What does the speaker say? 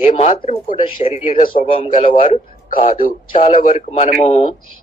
ఏమాత్రం కూడా శరీర స్వభావం గలవారు కాదు. చాలా వరకు మనము